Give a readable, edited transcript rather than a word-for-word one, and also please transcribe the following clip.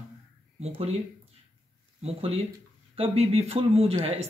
मुंह खोलिए, मुंह खोलिए। कभी भी फुल मुंह जो है इस।